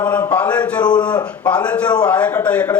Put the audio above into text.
మనం పాలేరు చెరువు ఆయకట్ట ఎక్కడ.